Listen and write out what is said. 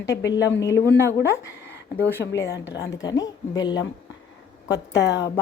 అంటే బెల్లం నిలువున్నా కూడా దోషం లేదంటారు. అందుకని బెల్లం కొత్త.